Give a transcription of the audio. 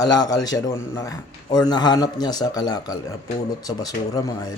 Kalakal siya doon or nahanap niya sa kalakal, pulot sa basura, mga idol.